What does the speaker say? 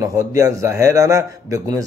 Hoódde yián zahér ana beggúne.